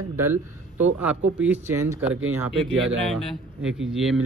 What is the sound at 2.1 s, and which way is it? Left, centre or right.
Speech, right.